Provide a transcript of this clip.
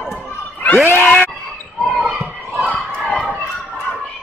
Yeah!